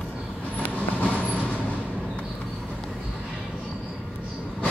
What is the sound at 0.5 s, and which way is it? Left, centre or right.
Vehicle, left.